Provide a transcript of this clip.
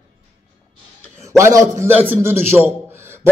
Why not let him do the job?